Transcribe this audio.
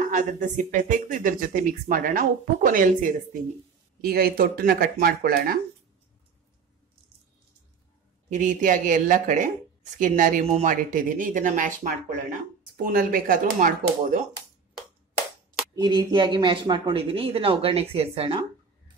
ಅದ್ರದ್ದು ಸಿಪ್ಪೆ ತೆಗೆದು ಇದ್ರ ಜೊತೆ ಮಿಕ್ಸ್ ಮಾಡೋಣ. ಉಪ್ಪು ಕೊನೆಯಲ್ಲಿ ಸೇರಿಸ್ತೀನಿ. ಈಗ ಈ ತೊಟ್ಟನ್ನ ಕಟ್ ಮಾಡ್ಕೊಳ್ಳೋಣ. ಈ ರೀತಿಯಾಗಿ ಎಲ್ಲ ಕಡೆ ಸ್ಕಿನ್ನ ರಿಮೂವ್ ಮಾಡಿಟ್ಟಿದ್ದೀನಿ. ಇದನ್ನ ಮ್ಯಾಶ್ ಮಾಡ್ಕೊಳ್ಳೋಣ. ಸ್ಪೂನಲ್ಲಿ ಬೇಕಾದರೂ ಮಾಡ್ಕೋಬೋದು. ಈ ರೀತಿಯಾಗಿ ಮ್ಯಾಶ್ ಮಾಡ್ಕೊಂಡಿದ್ದೀನಿ. ಇದನ್ನ ಒಗ್ಗರಣೆಗೆ ಸೇರಿಸೋಣ.